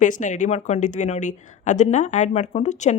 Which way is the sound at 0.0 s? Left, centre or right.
Left.